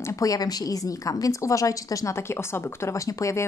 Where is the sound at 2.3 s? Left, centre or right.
Left.